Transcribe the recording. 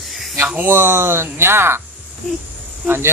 Nyahoeun nya. Anjeun.